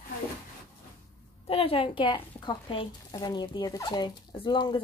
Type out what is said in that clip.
Hope that I don't get a copy of any of the other two, as long as